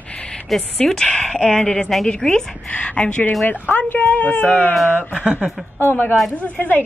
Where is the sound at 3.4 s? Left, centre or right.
Left.